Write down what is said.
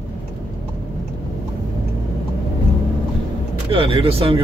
Ja, in Hildesheim.